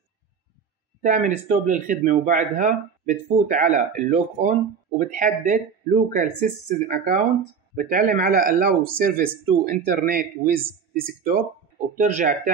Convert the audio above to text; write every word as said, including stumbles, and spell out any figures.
تعمل stop للخدمة، وبعدها بتفوت على ال log on وبتحدد local system account، بتعلم على allow service to internet with desktop، وبترجع.